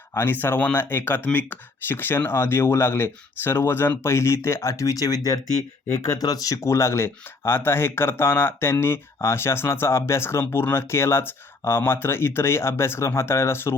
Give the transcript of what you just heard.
आणि सर्वांना एकात्मिक शिक्षण देऊ लागले. सर्वजण पहिली ते आठवीचे विद्यार्थी एकत्रच शिकवू लागले. आता हे करताना त्यांनी शासनाचा अभ्यासक्रम पूर्ण केलाच, मात्र इतरही अभ्यासक्रम हाताळायला सुरू.